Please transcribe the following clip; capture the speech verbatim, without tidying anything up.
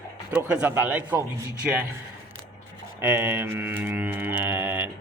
Trochę za daleko, widzicie. Em, e,